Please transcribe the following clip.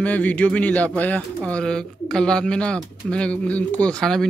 मैं वीडियो भी नहीं ला पाया और कल रात में ना मैंने उनको खाना भी।